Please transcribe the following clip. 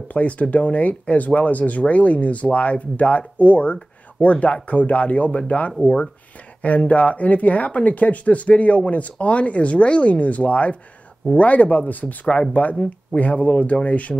Place to donate, as well as israelinewslive.org or .co.il, but .org. And if you happen to catch this video when it's on Israeli News Live, right above the subscribe button, we have a little donation